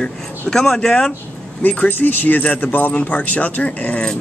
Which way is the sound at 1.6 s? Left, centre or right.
Left.